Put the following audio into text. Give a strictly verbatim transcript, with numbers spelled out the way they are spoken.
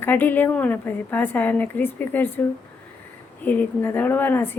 કાઢી લેવું અને પછી પાછા એને ક્રિસ્પી કરીશું. એ રીતના તળવાના છે.